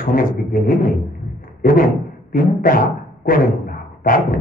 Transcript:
সমাজবিজ্ঞানীর নেই এবং তিনি তা করেনও না। তার।